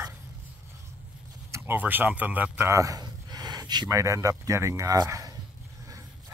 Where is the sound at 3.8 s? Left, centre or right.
Right.